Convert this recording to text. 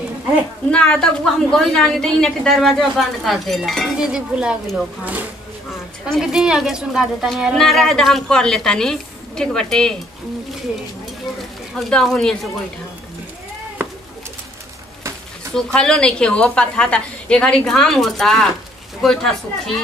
अरे ना तब वो हम गई रहनी त इना के दरवाजा बंद कर देला। दीदी भुला गेलो खान। अच्छा। उनके दी आगे सुनगा देता नहीं। ना रह दा, हम कर लेतानी, ठीक बाटे। ठीक। अब दहोनिया से गोइठा सुखलो नहीं के हो पथा ता एक घड़ी घाम होता गोइठा सुखी।